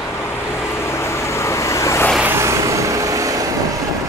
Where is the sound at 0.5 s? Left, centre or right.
Left.